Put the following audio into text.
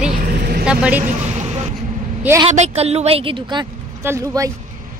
सब बड़ी दिख। ये है भाई कल्लू भाई की दुकान, कल्लू भाई।